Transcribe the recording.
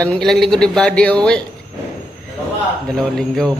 Ilang linggo di ba di uwi? Dalawang linggo.